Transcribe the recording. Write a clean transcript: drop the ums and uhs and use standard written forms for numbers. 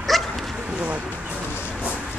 Желательно.